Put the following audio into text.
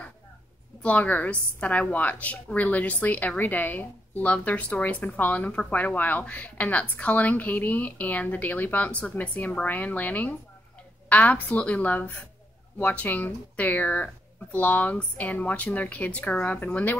Vloggers that I watch religiously every day, love their stories, been following them for quite a while, and that's Cullen and Katie and the Daily Bumps with Missy and Brian Lanning. Absolutely love watching their vlogs and watching their kids grow up, and when they were